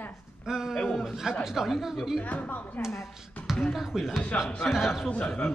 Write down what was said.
哎，我们还不知道，应该会来，现在还说不准。